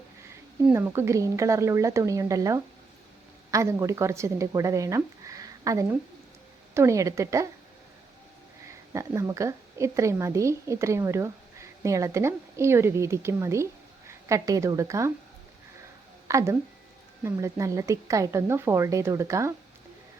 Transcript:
ഇനി നമുക്ക് ഗ്രീൻ കളറിലുള്ള തുണിയുണ്ടല്ലോ, അതും കൂടി കുറച്ച് ഇതിന്റെ കൂടെ വേണം. അതിനും തുണിയെടുത്തിട്ട് നമുക്ക് ഇത്രയും മതി. ഇത്രയും ഒരു നീളത്തിനും ഈ ഒരു വീതിക്കും മതി. കട്ട് ചെയ്ത് കൊടുക്കാം. അതും നമ്മൾ നല്ല തിക്കായിട്ടൊന്ന് ഫോൾഡ് ചെയ്ത് കൊടുക്കാം.